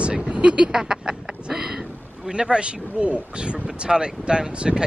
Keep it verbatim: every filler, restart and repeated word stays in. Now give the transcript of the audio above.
Yeah. So we've never actually walked from Botallack down to Cape.